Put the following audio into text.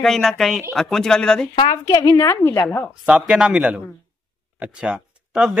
कहीं ना कहीं कौन ची गाली दादी? सबके अभी ना मिलल हो। सबके ना मिलल हो। अच्छा, तब।